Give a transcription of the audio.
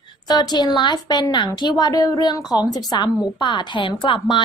13 Life เป็นหนังที่ว่าด้วยเรื่องของ 13 หมูป่าแถมกลับมา